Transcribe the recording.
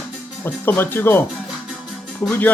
옷도 멋지고 부부지간.